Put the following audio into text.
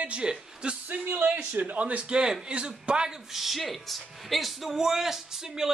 It. The simulation on this game is a bag of shit. It's the worst simulation.